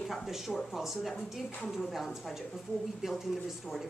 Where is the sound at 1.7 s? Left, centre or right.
Centre.